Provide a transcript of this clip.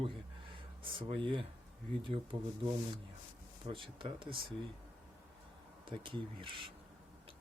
Своє відеоповідомлення, прочитати свій такий вірш.